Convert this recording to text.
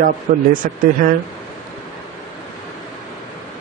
आप ले सकते हैं।